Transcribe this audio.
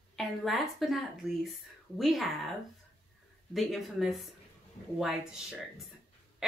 And last but not least, we have the infamous white shirt.